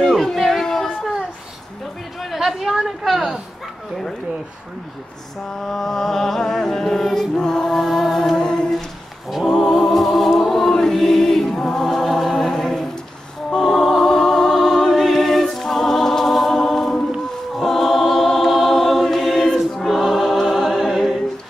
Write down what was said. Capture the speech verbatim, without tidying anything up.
Merry Christmas. Feel free to join us. Happy Hanukkah. Don't uh, freeze it. Silent night, holy night, all is calm, all is bright.